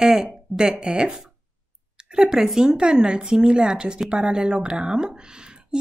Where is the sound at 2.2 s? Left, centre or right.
Centre.